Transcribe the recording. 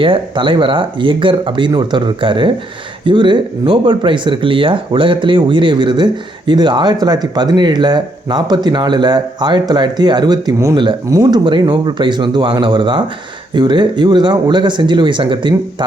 தலைவராக எக்கர் அப்படின்னு ஒருத்தர் இருக்கார். இவர் நோபல் பிரைஸ் இருக்கு இல்லையா, உலகத்திலேயே உயரிய விருது. இது 1917, 44, 1963 3 முறை நோபல் பிரைஸ் வந்து வாங்கினவர் தான் இவர். இவர் தான் உலக செஞ்சிலுவை சங்கத்தின்